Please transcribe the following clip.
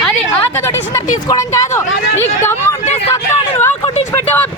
అది ఆక కొట్టేసిన తీసుకోవడం కాదు. నీకు దమ్ము ఉంటే సత్తా ఉంటే నువ్వు ఆ కొట్టించి పెట్టావా?